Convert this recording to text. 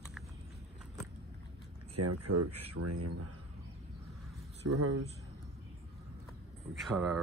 Camco Extreme sewer hose. We got our